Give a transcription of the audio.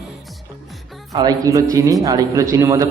2.5 kilo চিনি, 2.5 kilo চিনির মধ্যে।